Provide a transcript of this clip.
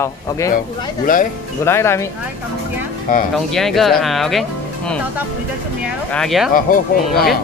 OK。牛奶。牛奶来咪？公鸡一个啊，OK。嗯。啊，行。啊，好好。 OK。